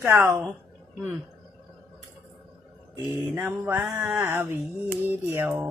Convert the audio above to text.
เก่า อีน้ำว้าหวีเดียว